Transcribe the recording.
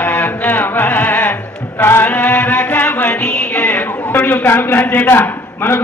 యొక్క అనుగ్రహం చేత మనకు.